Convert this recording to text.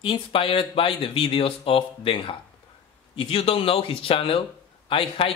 Inspired by the videos of Denha. If you don't know his channel, I